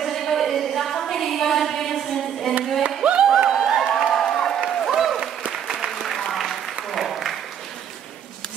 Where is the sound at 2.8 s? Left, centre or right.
Right.